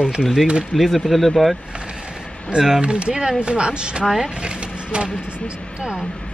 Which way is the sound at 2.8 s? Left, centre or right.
Right.